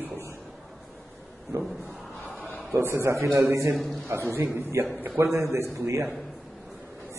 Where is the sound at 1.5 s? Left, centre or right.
Right.